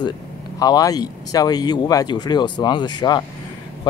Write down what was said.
夏威夷，夏威夷596，死亡是12。